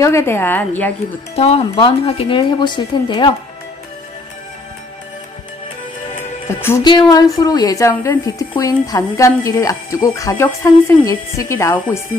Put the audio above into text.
가격에 대한 이야기부터 한번 확인을 해보실 텐데요. 9개월 후로 예정된 비트코인 반감기를 앞두고 가격 상승 예측이 나오고 있습니다.